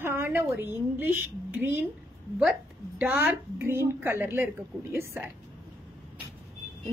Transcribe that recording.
அழகான ஒரு English green with dark green கலர்ல இருக்கக்கூடிய சாரி.